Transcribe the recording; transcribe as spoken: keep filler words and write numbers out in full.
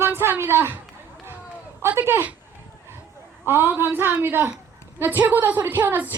감사합니다. 어떻게? 아, 감사합니다. 나 최고다 소리 태어나서.